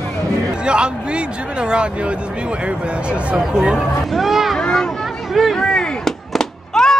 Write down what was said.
Yo, I'm being driven around, yo, just being with everybody. That's just so cool. 2, 3.